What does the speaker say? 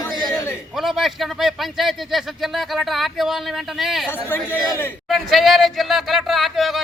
కుల బహిష్కరణపై పంచాయతీ చేసిన జిల్లా కలెక్టర్ ఆర్టీఓలను వెంటనే సస్పెండ్ చేయాలి. జిల్లా కలెక్టర్ ఆర్టీఓ.